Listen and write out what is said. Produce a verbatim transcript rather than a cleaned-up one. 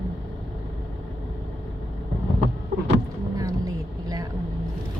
งานเลทอีกแล้วอืม